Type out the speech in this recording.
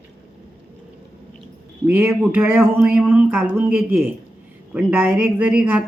मी हे गुठळ्या होऊ नये म्हणून कालवून घेते, पण डायरेक्ट जरी घातलं.